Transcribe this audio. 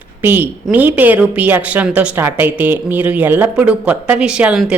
P. మీ పేరు P అక్షరంతో start అయితే మీరు ఎల్లప్పుడూ కొత్త విషయాలను